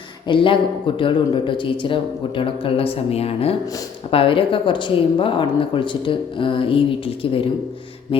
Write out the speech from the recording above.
എല്ലാ കുട്ടികളും ഉണ്ട് കേട്ടോ, ചേച്ചിയുടെ കുട്ടികളൊക്കെ ഉള്ള സമയമാണ്. അപ്പോൾ അവരൊക്കെ കുറച്ച് കഴിയുമ്പോൾ അവിടെ നിന്ന് കുളിച്ചിട്ട് ഈ വീട്ടിലേക്ക് വരും.